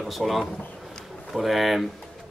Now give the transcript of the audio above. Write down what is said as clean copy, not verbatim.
For so long. But.